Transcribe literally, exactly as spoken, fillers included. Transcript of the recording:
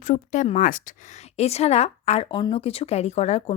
প্রুফটা must. এছাড়া আর অন্য কিছু ক্যারি করার কোনো।